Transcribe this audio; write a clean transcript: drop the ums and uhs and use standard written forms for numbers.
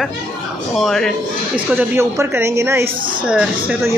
और इसको जब ये ऊपर करेंगे ना इस से, तो ये।